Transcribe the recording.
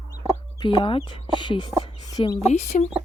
5, 6, 7, 8.